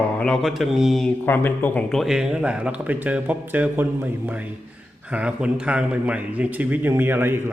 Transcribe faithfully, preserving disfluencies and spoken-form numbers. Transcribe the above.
เราก็จะมีความเป็นตัวของตัวเองนั่นแหละแล้วก็ไปเจอพบเจอคนใหม่ๆ หาหนทางใหม่ๆยังชีวิตยังมีอะไรอีก